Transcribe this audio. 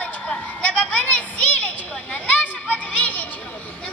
На бабине зілечко, на наше подвір'ячко.